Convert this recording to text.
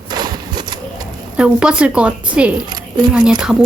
내가 못 봤을 것 같지? 응, 아니야, 다.